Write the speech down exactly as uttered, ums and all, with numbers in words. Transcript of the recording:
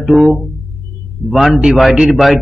To one divided by.